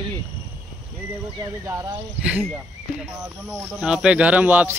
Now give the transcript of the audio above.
ये देखो कैसे जा रहा है। यहाँ पे घर हम वापसी।